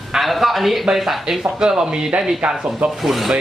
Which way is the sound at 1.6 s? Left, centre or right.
Centre.